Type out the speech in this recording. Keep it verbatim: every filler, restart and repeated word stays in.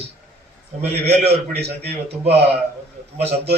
ಆಮೇಲೆ ವೇಲು ಅವ್ರ ಬಿಡಿ, ಸದ್ಯ ಇವತ್ತು ತುಂಬಾ ಒಂದು ತುಂಬಾ ಸಂತೋಷ.